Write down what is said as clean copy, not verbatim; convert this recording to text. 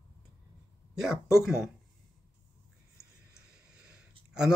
Yeah, Pokemon. And